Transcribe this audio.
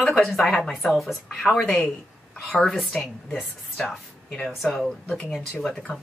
One of the questions I had myself was, how are they harvesting this stuff? You know, so looking into what the